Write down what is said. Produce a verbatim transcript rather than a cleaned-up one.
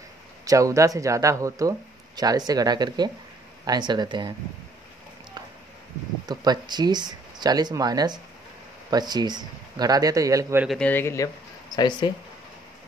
चौदह से ज़्यादा हो तो चालीस से घटा करके आंसर देते हैं। तो पच्चीस चालीस माइनस पच्चीस घटा दिया तो एल की वैल्यू कितनी आ जाएगी लेफ्ट साइड से।